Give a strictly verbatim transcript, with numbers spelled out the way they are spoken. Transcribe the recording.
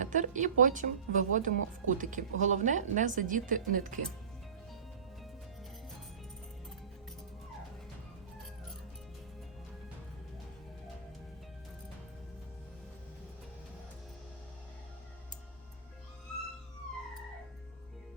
І потім виводимо в кутики. Головне не задіти нитки.